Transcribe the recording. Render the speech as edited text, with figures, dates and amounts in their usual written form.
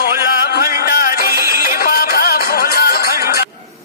Bhola Bhandari, Baba Bhola Bhandari.